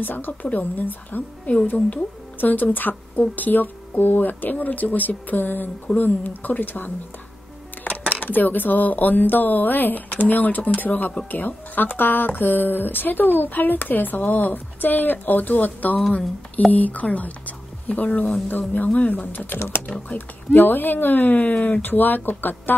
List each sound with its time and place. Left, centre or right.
0.0 s speech: left
8.1 s a woman's voice: left
18.0 s speech: left
18.5 s speech: left
18.9 s speech: left
19.3 s speech: left
21.5 s speech: left
21.8 s speech: left